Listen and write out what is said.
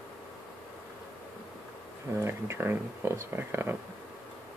And then I can turn the pulse back up.